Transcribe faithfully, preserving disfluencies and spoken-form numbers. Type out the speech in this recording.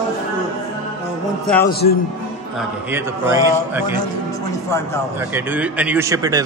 For uh, one thousand Okay, here's the price. Okay. one hundred twenty-five dollars. Okay, do you, and you ship it as